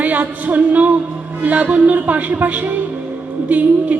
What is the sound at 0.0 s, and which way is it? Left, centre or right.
Music, right.